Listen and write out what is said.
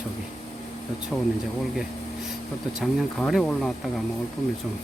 요 촉은 이제 올게, 이것도 작년 가을에 올라왔다가 아마 올 봄에 좀.